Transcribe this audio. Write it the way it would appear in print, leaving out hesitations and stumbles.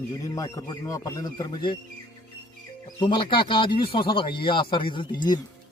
संजीवनी मायक्रोप्रोटीन वापरल्यानंतर म्हणजे तुम्हाला काका आधी विश्वास होता का हे असा रिझल्ट येईल?